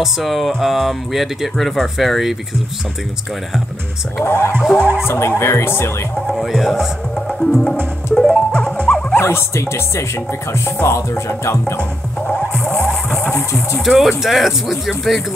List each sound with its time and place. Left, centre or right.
0.0 s speech: centre
4.2 s music: left
5.0 s speech: left
6.3 s speech: centre
7.2 s music: centre
8.5 s music: left
9.2 s speech: left
12.8 s music: centre
13.3 s speech: left
13.8 s speech: centre